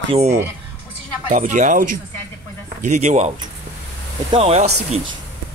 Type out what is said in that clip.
Aqui o cabo de áudio, desliguei o áudio. Então é o seguinte.